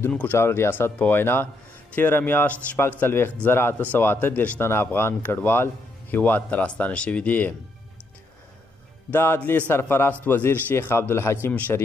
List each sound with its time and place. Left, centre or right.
0.2 s a man's voice: left
2.4 s a man's voice: centre
4.6 s speech: left
9.1 s a man's voice: left
11.4 s speech: left